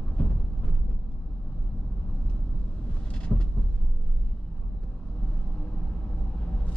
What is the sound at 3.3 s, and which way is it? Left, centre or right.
Vehicle, centre.